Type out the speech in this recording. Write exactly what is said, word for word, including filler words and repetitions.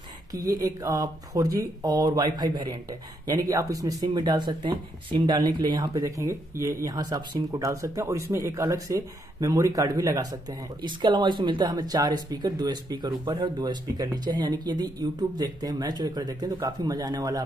कि ये एक फोर जी और वाईफाई वेरिएंट है, यानी कि आप इसमें सिम भी डाल सकते हैं। सिम डालने के लिए यहाँ पे देखेंगे, ये यहाँ से आप सिम को डाल सकते हैं और इसमें एक अलग से मेमोरी कार्ड भी लगा सकते हैं। इसके अलावा इसमें मिलता है हमें चार स्पीकर, दो स्पीकर ऊपर है और दो स्पीकर नीचे है, यानी कि यदि यूट्यूब देखते हैं, मैच वगैरह देखते हैं तो काफी मजा आने वाला है।